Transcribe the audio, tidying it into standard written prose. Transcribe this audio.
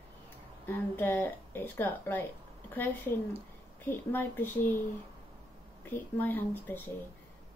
And it's got like crocheting, keep my hands busy.